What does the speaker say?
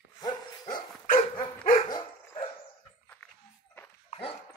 (no speech)